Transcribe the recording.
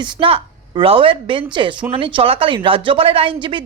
কৃষ্ণা রাওয়ের বেঞ্চে শুনানি চলাকালীন রাজ্যপালের আইনজীবী।